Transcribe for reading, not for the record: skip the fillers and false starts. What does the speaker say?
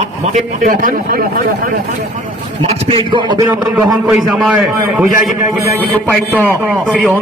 মাৰ্চ অভিনন্দন গ্ৰহণ কৰিছে আমাৰ হোজাই উপায়ুক্ত শ্ৰী।